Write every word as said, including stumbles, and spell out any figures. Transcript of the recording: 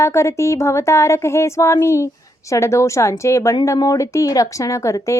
करती भवतारक हे स्वामी, षडदोषांचे बंड मोडती रक्षण करते.